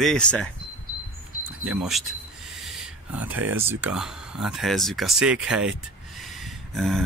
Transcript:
Része. Ugye most áthelyezzük a székhelyt.